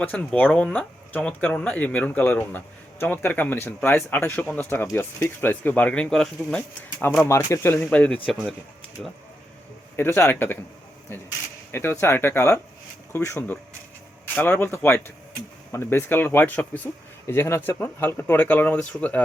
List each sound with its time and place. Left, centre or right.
0.0 s speech: centre
7.3 s speech: left
7.9 s speech: centre
10.0 s speech: left
14.3 s speech: left
17.2 s speech: left; by 19.2 s centre